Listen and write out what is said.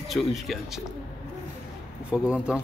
Çok üçkağıtçı. Ufak olan tam.